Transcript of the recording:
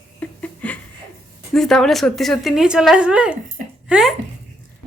তাহলে সত্যি সত্যি নিয়ে চলে আসবে? হ্যাঁ।